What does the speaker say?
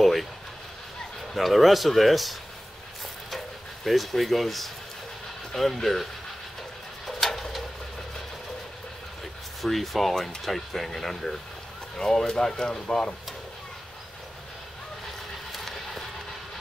Pulley. Now the rest of this basically goes under, like free falling type thing and under, and all the way back down to the bottom.